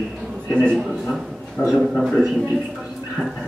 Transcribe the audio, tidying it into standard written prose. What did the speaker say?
Genéricos, ¿no? No son nombres científicos.